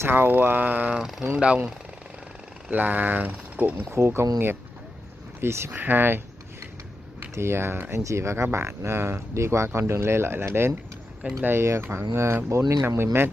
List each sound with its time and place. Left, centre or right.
0.0 s speech: right
0.9 s speech: centre
2.7 s speech: right
3.9 s speech: right
5.4 s speech: right
5.7 s speech: right
7.3 s speech: right
8.0 s speech: right
12.8 s speech: right